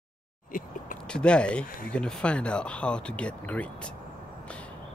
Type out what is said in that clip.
Today we're going to find out how to get grit.